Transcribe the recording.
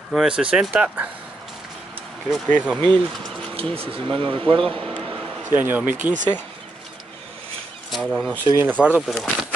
960, creo que es 2015 si mal no recuerdo, sí, año 2015. Ahora no sé bien el fardo, pero